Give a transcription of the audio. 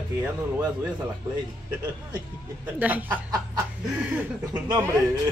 Que ya no lo voy a subir es a la Clay. No, hombre.